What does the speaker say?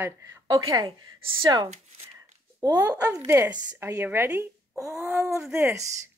Okay, so all of this, are you ready? All of this.